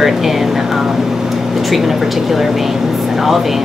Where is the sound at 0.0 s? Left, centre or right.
Centre.